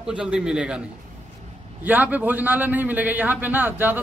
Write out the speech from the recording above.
आपको जल्दी मिलेगा नहीं, यहाँ पे भोजनालय नहीं मिलेगा। यहाँ पे ना ज्यादा।